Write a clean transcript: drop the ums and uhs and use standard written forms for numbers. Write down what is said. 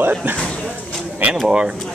What? Anavar.